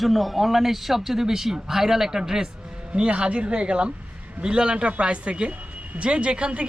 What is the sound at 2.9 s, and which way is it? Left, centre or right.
Speech, right.